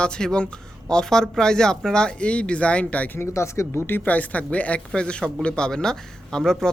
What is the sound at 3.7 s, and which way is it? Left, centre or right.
Speech, left.